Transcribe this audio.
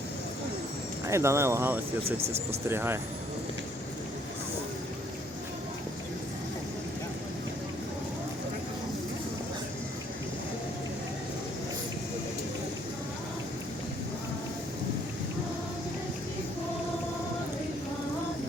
А і Данило Галицький це все спостерігає.